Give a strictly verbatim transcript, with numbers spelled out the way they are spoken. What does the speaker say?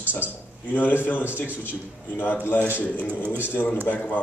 Successful. You know, that feeling sticks with you, you know, after last year, and, and we're still in the back of our